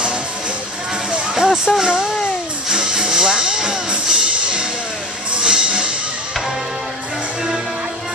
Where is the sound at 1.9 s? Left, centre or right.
Right.